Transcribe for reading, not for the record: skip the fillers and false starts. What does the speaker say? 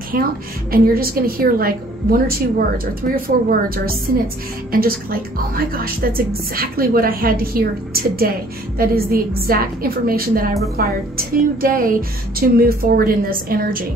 Count, and you're just going to hear like one or two words or three or four words or a sentence and just like, oh my gosh, that's exactly what I had to hear today. That is the exact information that I required today to move forward in this energy.